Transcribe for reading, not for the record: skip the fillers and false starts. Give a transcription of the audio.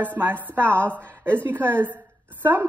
My spouse is because some